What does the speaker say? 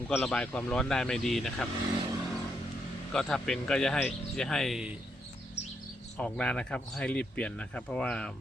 ก็ระบายความร้อนได้ไม่ดีนะครับ ก็ถ้าเป็นก็จะให้ ออกนานนะครับ ให้รีบเปลี่ยนนะครับ เพราะว่า